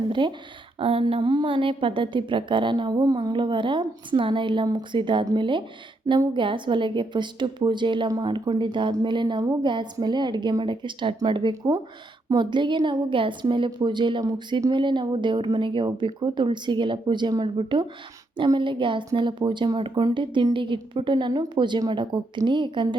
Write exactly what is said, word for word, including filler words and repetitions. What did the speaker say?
ಅಂದರೆ ನಮ್ಮ ಮನೆ ಪದ್ಧತಿ ಪ್ರಕಾರ ನಾವು ಮಂಗಳವಾರ ಸ್ನಾನ ಎಲ್ಲ ಮುಗಿಸಿದಾದ್ಮೇಲೆ ನಾವು ಗ್ಯಾಸ್ ಒಲೆಗೆ ಫಸ್ಟು ಪೂಜೆ ಎಲ್ಲ ಮಾಡ್ಕೊಂಡಿದ್ದಾದಮೇಲೆ ನಾವು ಗ್ಯಾಸ್ ಮೇಲೆ ಅಡುಗೆ ಮಾಡೋಕ್ಕೆ ಸ್ಟಾರ್ಟ್ ಮಾಡಬೇಕು. ಮೊದಲಿಗೆ ನಾವು ಗ್ಯಾಸ್ ಮೇಲೆ ಪೂಜೆ ಎಲ್ಲ ಮುಗಿಸಿದ ಮೇಲೆ ನಾವು ದೇವ್ರ ಮನೆಗೆ ಹೋಗಬೇಕು. ತುಳಸಿಗೆಲ್ಲ ಪೂಜೆ ಮಾಡಿಬಿಟ್ಟು ಆಮೇಲೆ ಗ್ಯಾಸ್ನೆಲ್ಲ ಪೂಜೆ ಮಾಡಿಕೊಂಡು ತಿಂಡಿಗೆ ಇಟ್ಬಿಟ್ಟು ನಾನು ಪೂಜೆ ಮಾಡೋಕೆ ಹೋಗ್ತೀನಿ. ಯಾಕಂದರೆ.